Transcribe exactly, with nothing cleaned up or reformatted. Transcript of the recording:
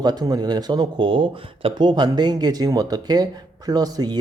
같은 거니까 그냥 써놓고, 자, 부호 반대인 게 지금 어떻게? 플러스.